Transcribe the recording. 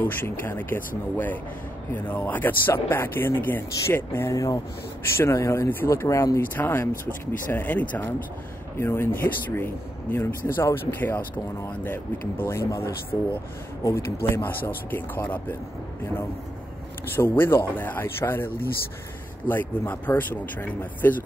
Emotion kind of gets in the way. You know, I got sucked back in again. Shit, man, you know, shouldn't, you know, and if you look around these times, which can be said at any times, you know, in history, you know what I'm saying, there's always some chaos going on that we can blame others for, or we can blame ourselves for getting caught up in, you know. So with all that, I try to at least, like with my personal training, my physical